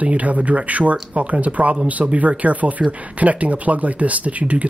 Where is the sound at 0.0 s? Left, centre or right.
Right.